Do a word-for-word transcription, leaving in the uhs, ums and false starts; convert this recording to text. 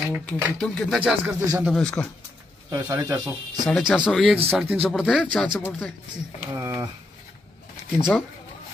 Okay okay तुम कितना charge करते हो शांता भाई उसका? साढ़े चार सौ। साढ़े चार सौ। ये साढ़े तीन सौ पड़ते हैं, चार सौ पड़ते हैं? तीन सौ।